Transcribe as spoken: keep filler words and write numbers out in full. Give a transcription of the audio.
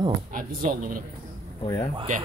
Uh, this is all aluminum. Oh yeah? Yeah.